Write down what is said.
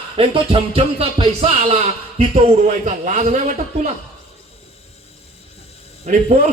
आणि तो छमछमचा पैसा आला की तो उडवायचा. लाज नाही वाटत तुला? आणि पोर.